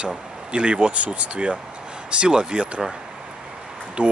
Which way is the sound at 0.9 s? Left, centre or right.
Right.